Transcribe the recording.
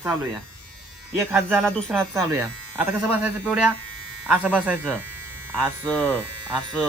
चालू या. एक हात झाला, दुसरा हात चालू या. आता कसं बसायचं पिवड्या? असं बसायचं, असं असं.